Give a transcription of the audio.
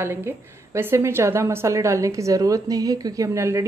डालेंगे। वैसे में ज़्यादा मसाले डालने की ज़रूरत नहीं है क्योंकि हमने ऑलरेडी।